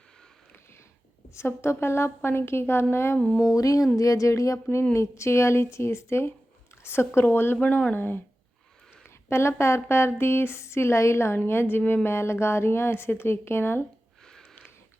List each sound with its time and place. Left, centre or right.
1.3 s speech: left
3.5 s speech: left
9.0 s speech: left